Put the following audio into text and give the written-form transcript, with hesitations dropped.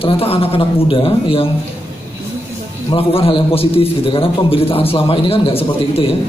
Ternyata anak-anak muda yang melakukan hal yang positif gitu, karena pemberitaan selama ini kan nggak seperti itu ya.